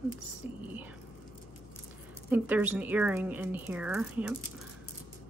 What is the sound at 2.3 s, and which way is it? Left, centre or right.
Speech, centre.